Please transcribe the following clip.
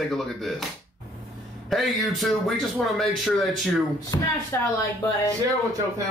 Take a look at this. Hey YouTube, we just want to make sure that you smash that like button, share with your family.